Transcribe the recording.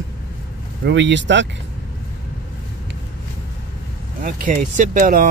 Ruby, you stuck? Okay, seatbelt on.